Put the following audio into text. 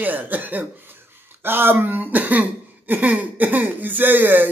You say.